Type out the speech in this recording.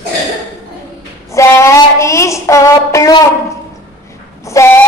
There is a balloon. There.